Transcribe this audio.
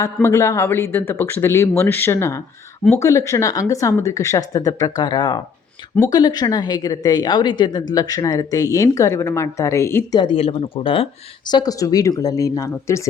ಆತ್ಮಗಳ ಹಾವಳಿ ಇದ್ದಂಥ ಪಕ್ಷದಲ್ಲಿ ಮನುಷ್ಯನ ಮುಖಲಕ್ಷಣ ಅಂಗಸಾಮುದ್ರಿಕ ಶಾಸ್ತ್ರದ ಪ್ರಕಾರ ಮುಖಲಕ್ಷಣ ಹೇಗಿರುತ್ತೆ, ಯಾವ ರೀತಿಯಾದಂಥ ಲಕ್ಷಣ ಇರುತ್ತೆ, ಏನು ಕಾರ್ಯವನ್ನು ಮಾಡ್ತಾರೆ ಇತ್ಯಾದಿ ಎಲ್ಲವನ್ನು ಕೂಡ ಸಾಕಷ್ಟು ವಿಡಿಯೋಗಳಲ್ಲಿ ನಾನು ತಿಳಿಸಿ.